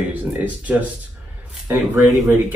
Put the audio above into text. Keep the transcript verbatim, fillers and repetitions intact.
And it's just, and it really, really